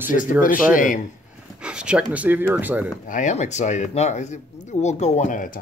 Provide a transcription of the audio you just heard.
Just a bit of shame. Just checking to see if you're excited. I am excited. No, we'll go one at a time.